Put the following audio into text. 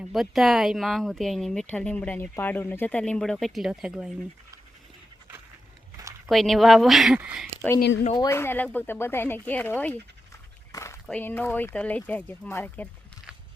બધા માં સુધી અહીંની મીઠા લીમડાની પાડું જતા લીમડો કેટલો થઈ ગયો અહીંની. કોઈની વાવવા, કોઈની ન હોય ને, લગભગ તો બધાને ઘેર હોય. કોઈની ન હોય તો લઈ જાજો અમારા ઘેરથી.